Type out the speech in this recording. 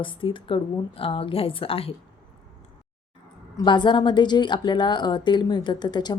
व्यवस्थित कडवून घ्यायचं आहे. बाजारामध्ये जे आपल्याला तेल मिळतं तर त्याच्या.